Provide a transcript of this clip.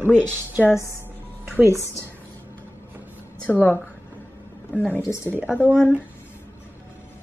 Which just twist to lock. And let me just do the other one.